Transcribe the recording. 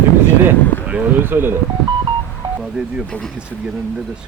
Yeri. Doğruyu söyledi. İfade ediyor. Balıkesir genelinde de.